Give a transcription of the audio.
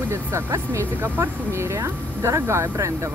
Находится косметика, парфюмерия, дорогая, брендовая.